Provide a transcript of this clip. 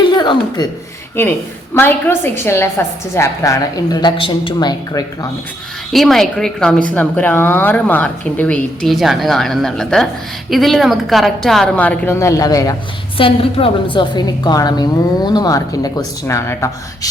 നമുക്ക്. ഇനി micro സെക്ഷനിലെ first chapter ആണ് introduction to micro economics. ഈ മൈക്രോ എക്കണോമിക്സ് നമുക്കൊരു 6 മാർക്കിന്റെ വെയിറ്റേജ് ആണ് കാണുന്നുള്ളത്. ഇതിൽ നമുക്ക് കറക്റ്റ് 6 മാർക്കിനൊന്നല്ല വരാം. Central problems of an economy 3 മാർക്കിന്റെ ക്വസ്റ്റ്യൻ ആണ് കേട്ടോ.